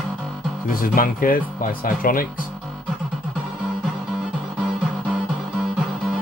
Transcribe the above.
So this is Man Cave by Cytronics.